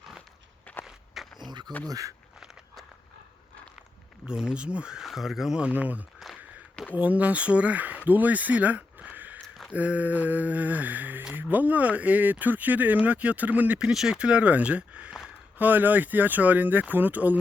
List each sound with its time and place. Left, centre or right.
0.9 s walk: centre
1.9 s speech: right
4.3 s speech: centre
5.0 s speech: centre
5.5 s speech: right
13.7 s speech: centre; by 17.3 s right